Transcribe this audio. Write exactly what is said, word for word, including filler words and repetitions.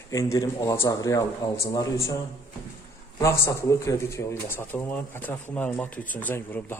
Endirim olacaq real alıcılar üçün. Nağd satılır, kredit yolu ilə satılmır. Ətraflı məlumat üçün zəng vurub daha